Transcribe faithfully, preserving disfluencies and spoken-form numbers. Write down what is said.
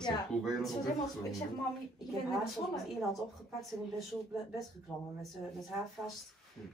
Hoe ben je nog Ja, het was op bed helemaal, ik zeg, mam, je bent net Ik heb haar zo met bevallen. één hand opgepakt en ik ben zo op bed geklommen met, uh, met haar vast.